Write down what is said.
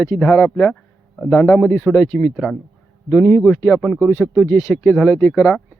त्याची धार आपल्या दांडामध्ये सोडायची मित्रांनो. दोन्हीही गोष्टी आपण करू शकतो, जे शक्य झालं ते करा.